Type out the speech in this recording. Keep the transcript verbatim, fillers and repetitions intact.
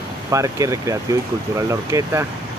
Parque Recreativo y Cultural La Horqueta.